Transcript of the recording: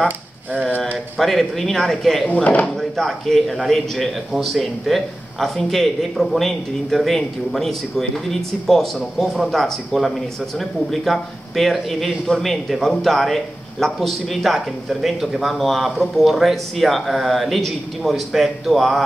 Parere preliminare che è una delle modalità che la legge consente affinché dei proponenti di interventi urbanistico ed edilizi possano confrontarsi con l'amministrazione pubblica per eventualmente valutare la possibilità che l'intervento che vanno a proporre sia legittimo rispetto a